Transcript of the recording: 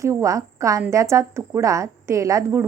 किंवा कांद्याचा तुकडा तेलात बुडवून.